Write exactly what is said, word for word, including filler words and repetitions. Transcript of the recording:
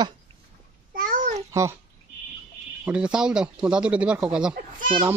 হ্যাঁ, ওটা চাউল দাও, তোমার দাদুরে দিবার খাও, যাও তোমার।